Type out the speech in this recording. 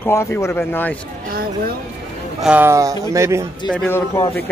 Coffee would have been nice. Maybe a little coffee.